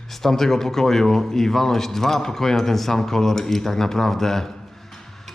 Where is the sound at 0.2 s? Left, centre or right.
Centre.